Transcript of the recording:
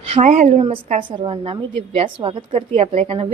हाय, hello, नमस्कार सर्वांना. मी दिव्या स्वागत करते आपल्या एका नवीन.